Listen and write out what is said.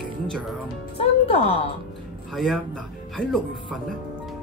景象。真㗎？係啊，嗱喺6月份咧。